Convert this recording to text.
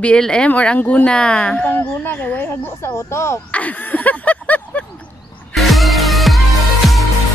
BLM or Angguna? Ang pangguna kay way hago sa utok.